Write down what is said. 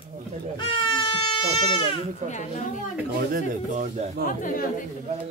کارده، کارده.